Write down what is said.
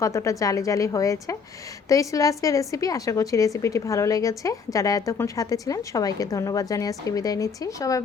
কতটা জালি জালি হয়েছে। তো এই ছিল আজকের রেসিপি। আশা করছি রেসিপিটি ভালো লেগেছে। যারা এতক্ষণ সাথে ছিলেন সবাইকে ধন্যবাদ জানিয়ে আজকে বিদায় নিচ্ছি। সবাই।